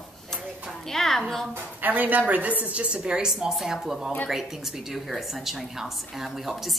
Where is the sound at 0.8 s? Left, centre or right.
Centre.